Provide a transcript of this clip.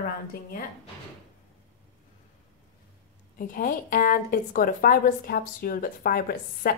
Surrounding it. Okay, and it's got a fibrous capsule with fibrous septa.